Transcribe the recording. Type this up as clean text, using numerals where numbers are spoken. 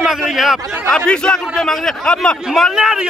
मांग रही है आप 20 लाख रुपए मांग रहे हैं, आप मारने आ रही है।